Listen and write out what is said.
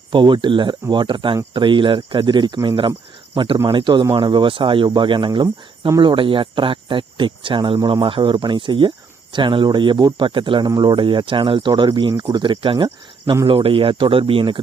Power tiller, water tank, trailer, கதிரடிக்கும் இயந்திரம் மற்றும் அனைத்து விதமான விவசாய உபகரணங்களும் நம்மளுடைய tractor tech channel மூலமாக விற்பனை செய்ய சேனலுடைய போர்ட் பக்கத்தில் நம்மளுடைய சேனல் தொடர்பு எண் கொடுத்துருக்காங்க. நம்மளுடைய தொடர்பு எண்ணுக்கு.